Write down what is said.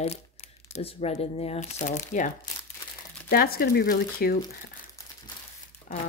There's red in there. So yeah, that's going to be really cute.